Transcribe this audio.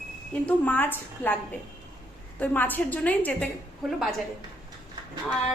কিন্তু মাছ লাগবে, তো ওই মাছের জন্যই যেতে হলো বাজারে। আর